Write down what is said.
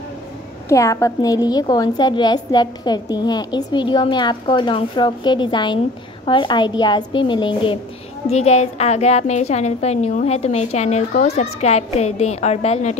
कि आप अपने लिए कौन सा ड्रेस सेलेक्ट करती हैं। इस वीडियो में आपको लॉन्ग फ्रॉक के डिज़ाइन और आइडियाज़ भी मिलेंगे। जी गाइज़, अगर आप मेरे चैनल पर न्यू हैं तो मेरे चैनल को सब्सक्राइब कर दें और बेल।